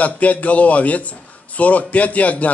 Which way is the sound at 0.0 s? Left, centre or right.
Left.